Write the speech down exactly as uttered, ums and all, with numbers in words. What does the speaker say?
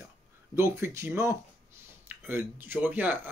Donc effectivement, euh, je reviens.